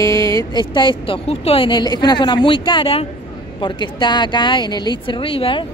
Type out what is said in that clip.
Está esto, justo en el, es una zona muy cara, porque está acá en el East River.